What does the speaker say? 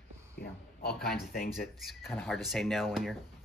You know, all kinds of things. It's kind of hard to say no when you're